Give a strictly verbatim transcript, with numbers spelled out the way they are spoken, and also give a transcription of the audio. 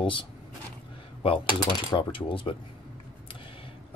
Well, there's a bunch of proper tools, but.